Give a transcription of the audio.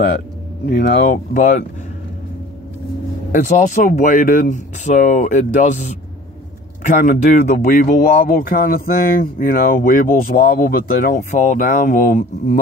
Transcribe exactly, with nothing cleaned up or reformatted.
That, you know, but it's also weighted, so it does kind of do the weeble wobble kind of thing. You know, weebles wobble, but they don't fall down. Well,